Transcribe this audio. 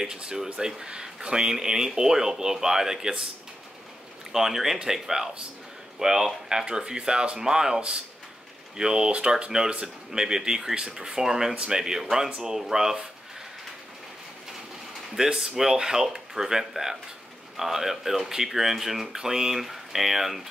Agents do is they clean any oil blowby that gets on your intake valves. Well, after a few thousand miles, you'll start to notice maybe a decrease in performance, maybe it runs a little rough. This will help prevent that. It'll keep your engine clean and